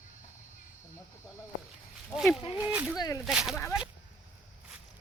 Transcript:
ঢুকে গেল, দেখ আবার আবার।